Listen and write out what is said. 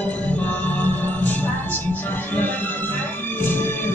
Si mañana.